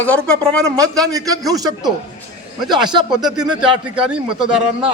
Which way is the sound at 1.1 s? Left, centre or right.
Centre.